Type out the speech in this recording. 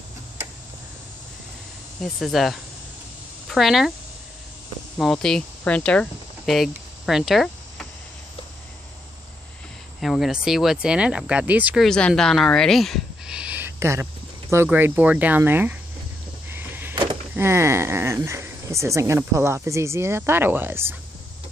This is a printer, multi-printer, big printer. And we're going to see what's in it. I've got these screws undone already. Got a low-grade board down there. And this isn't going to pull off as easy as I thought it was.